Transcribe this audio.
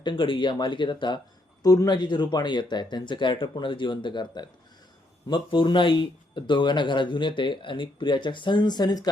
हट्टंगडी या मालिकेत आता पूर्णाजीच्या रूपाने येत आहेत, त्यांचं कॅरेक्टर पुन्हा जिवंत करतायत. मग पूर्णाई दोघांना घरात घेऊन येते आणि प्रियाच्या सनसनीत.